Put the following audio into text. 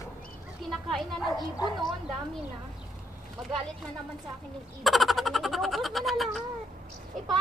Kinakain na ng ibon, no? Ang dami na. Magalit na naman sa akin yung ibon. Sabi niya, inubos mo na lahat. Eh,